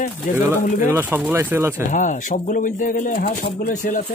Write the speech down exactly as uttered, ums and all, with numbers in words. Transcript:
যে যেরকম নেবে। এগুলো সবগুলাই সেল আছে? হ্যাঁ, সবগুলো বলতে গেলে হ্যাঁ সবগুলো সেল আছে।